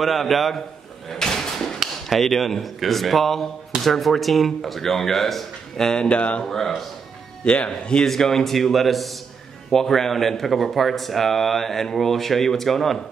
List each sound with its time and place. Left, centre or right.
0.0 s speech: centre
1.0 s drawer open or close: centre
2.0 s speech: centre; by 6.4 s left
6.4 s a man's voice: centre
7.4 s speech: left
8.0 s speech: centre